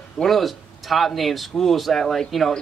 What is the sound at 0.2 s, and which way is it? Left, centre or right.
Speech, centre.